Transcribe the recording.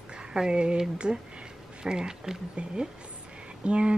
Card for this. And